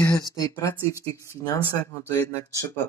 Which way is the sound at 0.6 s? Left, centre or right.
Left.